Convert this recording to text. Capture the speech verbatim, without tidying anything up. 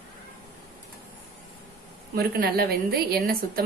முறுக்கு நல்லா வெந்து எண்ணெய் சுத்தம்.